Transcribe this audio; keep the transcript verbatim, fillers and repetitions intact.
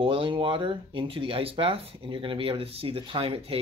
Boiling water into the ice bath, and you're gonna be able to see the time it takes.